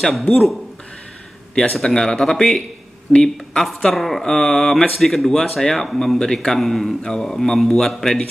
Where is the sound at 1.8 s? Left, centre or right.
Centre.